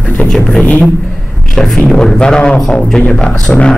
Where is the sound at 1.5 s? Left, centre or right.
Centre.